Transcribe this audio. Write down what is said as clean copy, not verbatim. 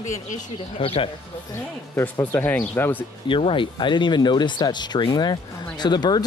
Be an issue to hang. Okay. They're supposed to hang. They're supposed to hang. That was, you're right. I didn't even notice that string there. Oh my God. So the birds